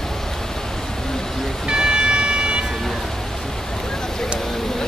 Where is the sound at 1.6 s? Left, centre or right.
Right.